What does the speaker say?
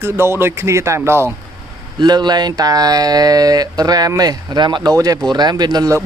គឺដូរដូចគ្នាតែម្ដងលើកលែងតែ RAM ទេ RAM អត់ដូរទេព្រោះ RAM វានៅលើ។